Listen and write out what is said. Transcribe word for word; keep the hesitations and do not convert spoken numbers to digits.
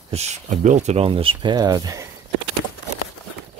I built it on this pad.